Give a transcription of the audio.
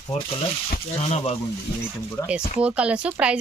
Four colour చాలా బాగుంది ఈ ఐటమ్ కూడా. Yes, four colours. Price.